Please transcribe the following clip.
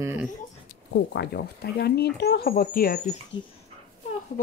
Kuka johtaja? Niin Tahvo tietysti. Tahvo.